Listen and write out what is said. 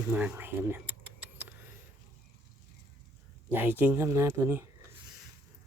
มาไหนครับเนี่ย ใหญ่จริงครับนะตัวนี้